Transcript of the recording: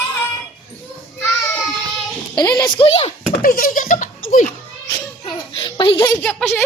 Ano na, kuya? Pahiga-higa ka pa. Uy. Pahiga-higa pa siya.